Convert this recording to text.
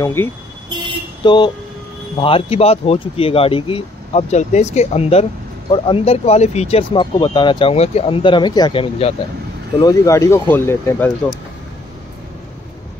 होंगी। तो बाहर की बात हो चुकी है गाड़ी की, अब चलते हैं इसके अंदर, और अंदर वाले फीचर्स मैं आपको बताना चाहूँगा कि अंदर हमें क्या क्या मिल जाता है। तो लो जी गाड़ी को खोल लेते हैं पहले तो।